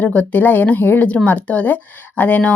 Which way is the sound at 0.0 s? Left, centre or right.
Left.